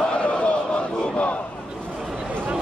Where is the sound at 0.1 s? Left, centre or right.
Left.